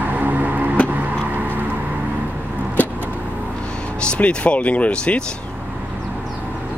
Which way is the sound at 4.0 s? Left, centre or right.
Left.